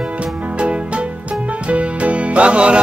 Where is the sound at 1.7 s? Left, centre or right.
Right.